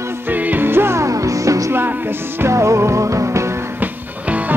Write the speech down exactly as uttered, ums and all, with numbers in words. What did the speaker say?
Sits like a stone.